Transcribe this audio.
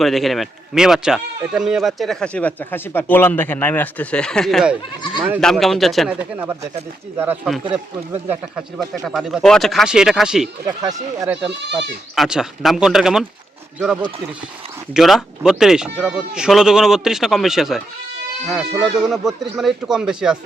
করে দেখে নেবেন। মেয়ে বাচ্চা। এটা মেয়ে বাচ্চা, এটা খাসি বাচ্চা, খাসি পাটি। ওলান দেখেন নামে আসতেছে। জি ভাই, মানে দাম কেমন চাচ্ছেন? দেখেন, আবার দেখা দিচ্ছি, যারা শখ করে পুষবেন যে একটা খাসির বাচ্চা, একটা পাটি বাচ্চা। ও আচ্ছা, খাসি, এটা খাসি। এটা খাসি আর এটা পাটি। আচ্ছা, দাম কোনটার কেমন? জোড়া 32। জোড়া 32? জোড়া 32। 16 দুগুণ 32 না কম বেশি আছে? হ্যাঁ, 16 দুগুণ 32, মানে একটু কম বেশি আছে।